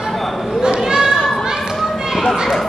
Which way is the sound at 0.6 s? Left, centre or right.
Right.